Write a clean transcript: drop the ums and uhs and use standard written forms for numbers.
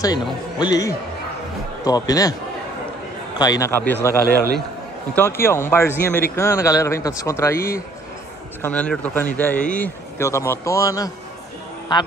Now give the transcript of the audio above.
Aí não. Olha aí. Top, né? Cair na cabeça da galera ali. Então aqui, ó, um barzinho americano, a galera vem pra descontrair. Os caminhoneiros trocando ideia aí. Tem outra motona.